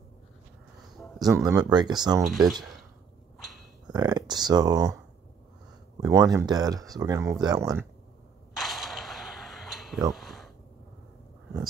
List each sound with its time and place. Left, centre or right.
1.2 s speech: centre
2.2 s speech: centre
3.3 s a sound: centre
3.9 s speech: centre
5.9 s speech: centre
8.5 s a sound: centre